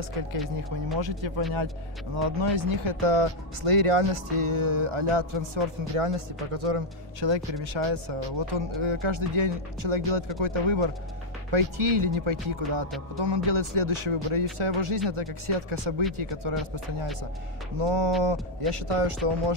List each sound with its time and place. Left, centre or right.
1.0 s speech: right
5.9 s speech: right